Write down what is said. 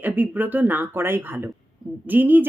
বিব্রত না করাই ভালো। যিনি।